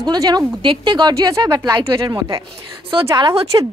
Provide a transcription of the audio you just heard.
গুলো যেন দেখতে গর্জিয়াস হয় বাট লাইট ওয়েটের মধ্যে। সো যারা হচ্ছে